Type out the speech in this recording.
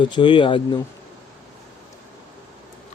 જોઈએ આજનો.